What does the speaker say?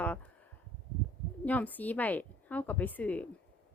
ย้อมสีไว้เฮาก็ไปซื้อ